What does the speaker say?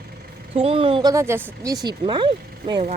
ถุงหนึ่งก็น่าจะ 20 มั้งแม่ว่า